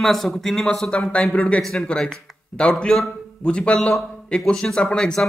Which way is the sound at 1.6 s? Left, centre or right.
Centre.